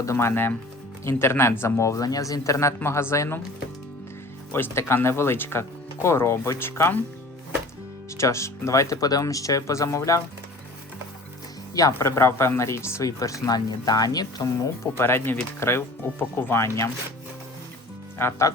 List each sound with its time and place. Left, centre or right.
0.0 s speech: left
4.5 s speech: left
8.2 s speech: left
11.7 s speech: left
11.9 s speech: left
14.9 s speech: left
16.6 s speech: left
18.2 s speech: left